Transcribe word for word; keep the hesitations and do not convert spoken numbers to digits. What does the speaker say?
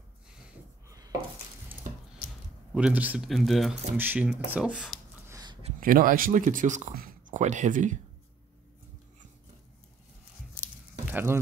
We're interested in the machine itself. You know, actually, like, it feels quite heavy. I don't know.